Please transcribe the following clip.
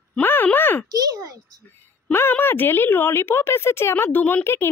মা মা, কি হয়েছে? মা মা, জেলি ললিপপ এসেছে, আমার দুমনকে।